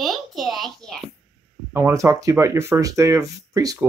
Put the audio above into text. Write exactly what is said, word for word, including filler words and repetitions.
Doing today here? I want to talk to you about your first day of preschool.